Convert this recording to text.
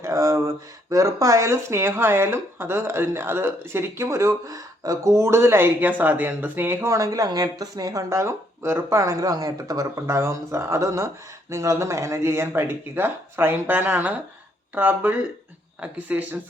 വെറുപ്പായാലും സ്നേഹമായാലും അത് ശരിക്കും ഒരു കൂടുതലായിരിക്കാൻ സാധ്യതയുണ്ട്. സ്നേഹമാണെങ്കിൽ അങ്ങേയറ്റത്തെ സ്നേഹം ഉണ്ടാകും, വെറുപ്പാണെങ്കിലും അങ്ങേയറ്റത്തെ വെറുപ്പുണ്ടാകും. അതൊന്ന് നിങ്ങളൊന്ന് മാനേജ് ചെയ്യാൻ പഠിക്കുക. Frying പാനാണ്, trouble അക്യുസേഷൻസ്.